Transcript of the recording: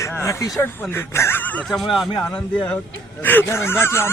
T shirt पण देत नाही. त्याच्यामुळे आम्ही आनंदी आहोत. सगळ्या रंगाचे.